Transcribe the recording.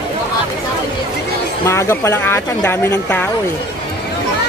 Maaga pa lang ata, ang dami ng tao eh.